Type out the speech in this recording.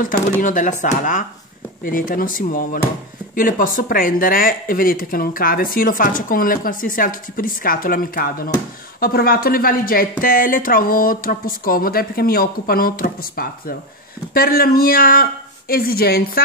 Il tavolino della sala, vedete, non si muovono. Io le posso prendere e vedete che non cade. Se io lo faccio con qualsiasi altro tipo di scatola mi cadono. Ho provato le valigette, le trovo troppo scomode perché mi occupano troppo spazio. Per la mia esigenza.